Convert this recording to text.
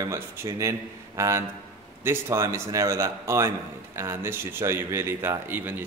Very much for tuning in, and this time it's an error that I made, and this should show you really that even your